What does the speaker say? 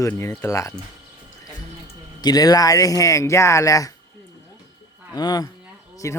นอยู่ในตลาดนะ กินหลายๆ ได้แห้งยาแล้ว เออ คิด